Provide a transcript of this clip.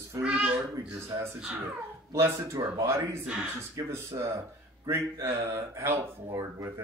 Food, Lord, we just ask that you would bless it to our bodies and just give us great health, Lord, with it.